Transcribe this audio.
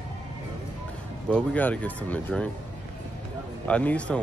But we gotta get something to drink. I need some.